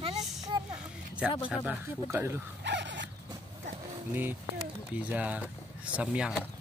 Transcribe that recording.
Sekejap, sabar, buka dulu. Ni pizza Samyang.